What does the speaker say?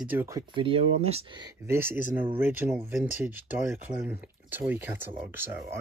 To do a quick video on this. This is an original vintage Diaclone toy catalogue. So